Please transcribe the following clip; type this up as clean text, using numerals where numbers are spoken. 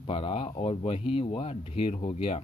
पड़ा और वहीं वह ढेर हो गया।